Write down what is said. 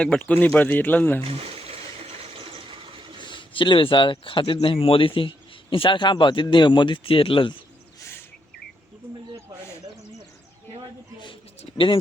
એક બટકું નહીં પડતી એટલે જ ને. કેટલી બધી સાર ખાતી જ નહીં મોદીથી. એ સાર ખાવા ભાવતી જ નહીં મોદીથી, એટલે જ. બે.